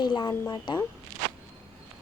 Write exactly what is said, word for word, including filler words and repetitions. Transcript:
ఇలా అనమాట.